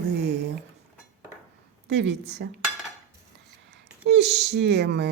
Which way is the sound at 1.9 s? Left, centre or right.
Right.